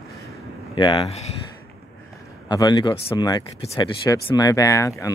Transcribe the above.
Yeah. I've only got some like potato chips in my bag and